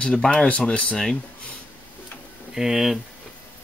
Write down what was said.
To the BIOS on this thing, and